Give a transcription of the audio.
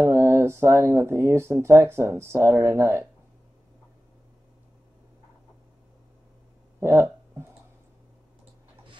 Is signing with the Houston Texans Saturday night. Yep.